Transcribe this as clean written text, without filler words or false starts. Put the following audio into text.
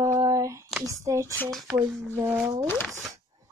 Isteče for those.